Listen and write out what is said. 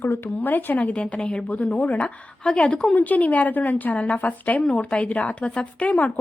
ತುಂಬಾ ಚೆನ್ನಾಗಿದೆ ಅಂತಲೇ ಹೇಳ್ಬೋದು. ನೋಡೋಣ. ಹಾಗೆ ಅದಕ್ಕೂ ಮುಂಚೆ ನೀವು ಯಾರಾದರೂ ನನ್ನ ಚಾನಲ್ನ ಫಸ್ಟ್ ಟೈಮ್ ನೋಡ್ತಾ ಇದ್ದೀರಾ ಅಥವಾ ಸಬ್ಸ್ಕ್ರೈಬ್ ಮಾಡ್ಕೊಂಡು.